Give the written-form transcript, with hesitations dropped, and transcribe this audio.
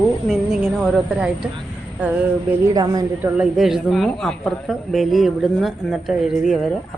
നിന്നിങ്ങനെ ഓരോരുത്തരായിട്ട് ബലിയിടാൻ വേണ്ടിയിട്ടുള്ള ഇത് എഴുതുന്നു. അപ്പുറത്ത് ബലി എവിടുന്ന് എന്നിട്ട് എഴുതിയവർ.